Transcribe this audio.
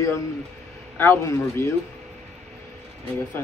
Album review. I gotta find.